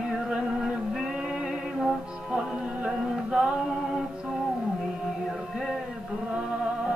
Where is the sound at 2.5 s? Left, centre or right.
Centre.